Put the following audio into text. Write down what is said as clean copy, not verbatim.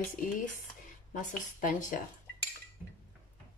Is masustansya.